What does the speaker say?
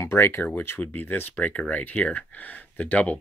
Breaker, which would be this breaker right here, the double.